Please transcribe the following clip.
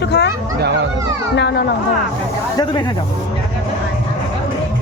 খা। না না না, যাও, তুমি এখানে যাও।